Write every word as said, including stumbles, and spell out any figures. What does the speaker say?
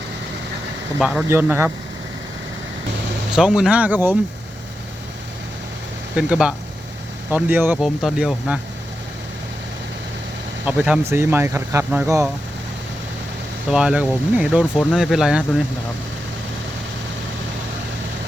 กระบะรถยนต์นะครับ สองหมื่นห้าครับผม เป็นกระบะ ตอนเดียวครับผมตอนเดียวนะ เอาไปทำสีใหม่ขัดๆหน่อยก็ สบายแล้วครับผมนี่โดนฝนไม่เป็นไรนะตัวนี้นะครับ